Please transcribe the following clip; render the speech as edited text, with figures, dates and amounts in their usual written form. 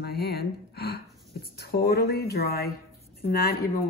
My hand, it's totally dry. It's not even